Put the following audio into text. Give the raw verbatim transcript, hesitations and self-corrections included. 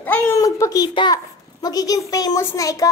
Ayaw magpakita. Magiging famous na ikaw.